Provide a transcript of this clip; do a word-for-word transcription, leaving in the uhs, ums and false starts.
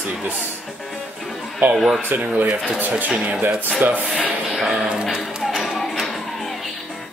See, this all works. I didn't really have to touch any of that stuff. Um,